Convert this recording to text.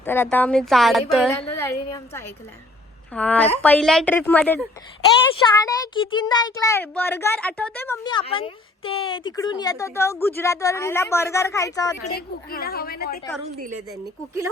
तर आता आम्ही जातोय. पहिल्यांदा डॅडीने आमचं ऐकलंय. हा, पहिल्या ट्रिप मध्ये. ए शाणे, कितींदा ऐकलाय बर्गर? आठवतंय मम्मी, आपण ते तिकडून येत होतो गुजरात वरून, हिला बर्गर खायचा होता. कुकीला हवंय ना, ते करून दिले त्यांनी कुकीला.